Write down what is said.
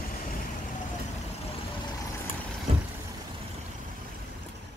(no speech)